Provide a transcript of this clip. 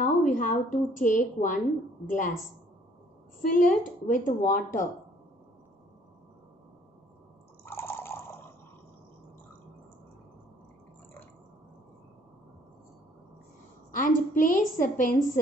Now we have to take one glass. Fill it with water. And place a pencil.